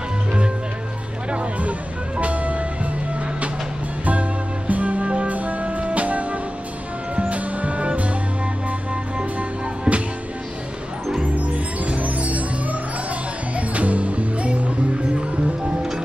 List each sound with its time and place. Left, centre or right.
1.3 s music: right
4.0 s music: right
9.2 s music: right
11.4 s music: right
13.6 s music: right